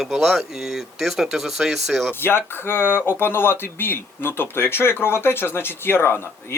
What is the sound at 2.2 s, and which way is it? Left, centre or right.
Speech, left.